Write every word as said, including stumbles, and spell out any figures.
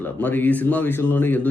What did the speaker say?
మరి ఈ సినిమా విషయంలోనే ఎందుకు?